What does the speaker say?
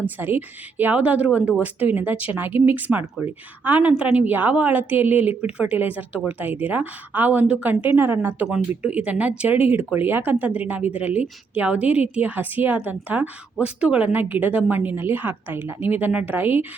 ಒಂದು ಸಾರಿ ಯಾವುದಾದ್ರೂ ಒಂದು ವಸ್ತುವಿನಿಂದ ಚೆನ್ನಾಗಿ ಮಿಕ್ಸ್ ಮಾಡ್ಕೊಳ್ಳಿ. ಆ ನಂತರ ನೀವು ಯಾವ ಅಳತೆಯಲ್ಲಿ ಲಿಕ್ವಿಡ್ ಫರ್ಟಿಲೈಸರ್ ತೊಗೊಳ್ತಾ ಇದ್ದೀರಾ, ಆ ಒಂದು ಕಂಟೈನರನ್ನು ತೊಗೊಂಡ್ಬಿಟ್ಟು ಇದನ್ನು ಜರಡಿ ಹಿಡ್ಕೊಳ್ಳಿ. ಯಾಕಂತಂದರೆ ನಾವು ಇದರಲ್ಲಿ ಯಾವುದೇ ರೀತಿಯ ಹಸಿಯಾದಂಥ ವಸ್ತುಗಳನ್ನು ಗಿಡದ ಮಣ್ಣಿನಲ್ಲಿ ಹಾಕ್ತಾ ಇಲ್ಲ. ನೀವು ಇದನ್ನು ಡ್ರೈ.